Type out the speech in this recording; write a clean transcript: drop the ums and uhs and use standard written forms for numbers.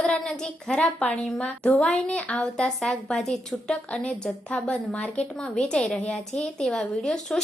નજીક ખરાબ પાણીમાં ધોવાઈને આવતા શાકભાજી છૂટક અને જથ્થાબંધ માર્કેટમાં વેચાઈ રહ્યા છે તેવા વિડીયો.